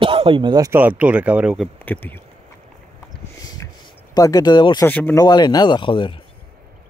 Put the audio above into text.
Ay, me da hasta la tos de cabreo que pillo. Paquete de bolsas no vale nada, joder.